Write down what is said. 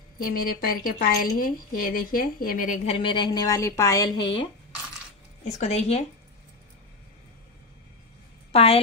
ये मेरे पैर के पायल है, ये देखिए, ये मेरे घर में रहने वाली पायल है। ये इसको देखिए, पायल।